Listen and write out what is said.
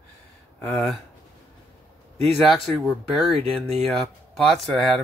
These actually were buried in the pots that I had.